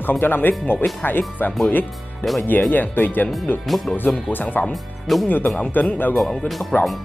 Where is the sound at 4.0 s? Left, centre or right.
Left.